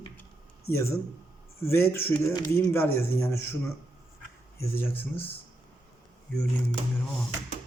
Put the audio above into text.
Yazın. V tuşuyla VMware yazın. Yani şunu yazacaksınız. Görünüyor mu bilmiyorum ama.